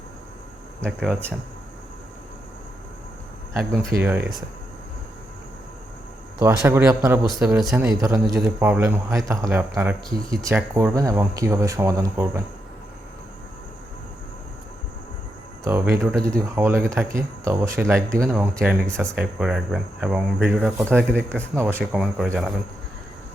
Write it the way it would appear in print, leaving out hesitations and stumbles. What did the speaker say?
দেখতে পাচ্ছেন একদম ফ্রি হয়ে গেছে। তো আশা করি আপনারা বুঝতে পেরেছেন এই ধরনের যদি প্রবলেম হয় তাহলে আপনারা কি কি চেক করবেন এবং কিভাবে সমাধান করবেন। তো ভিডিওটা যদি ভালো লেগে থাকে তো অবশ্যই লাইক দিবেন এবং চ্যানেলটিকে সাবস্ক্রাইব করে রাখবেন এবং ভিডিওটা কোথা থেকে দেখতেছেন অবশ্যই কমেন্ট করে জানাবেন।